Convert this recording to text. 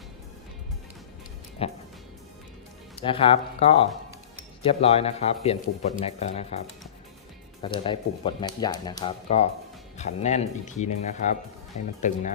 นะครับ ก็ เรียบร้อยนะครับ เปลี่ยนปุ่มปลดแม็กแล้วนะครับ ก็จะได้ปุ่มปลดแม็กใหญ่นะครับ ก็ขันแน่นอีกทีนึงนะครับ ให้มันตึงนะ